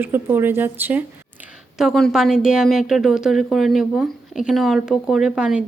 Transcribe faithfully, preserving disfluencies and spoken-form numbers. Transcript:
পড়ে যাচ্ছে। তখন পানি দিয়ে আমি একটা ডো তৈরি করে নেব। এখানে অল্প করে পানি।